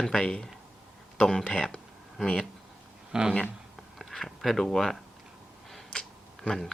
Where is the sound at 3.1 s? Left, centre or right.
Centre.